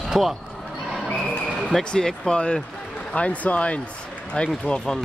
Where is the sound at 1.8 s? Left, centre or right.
Centre.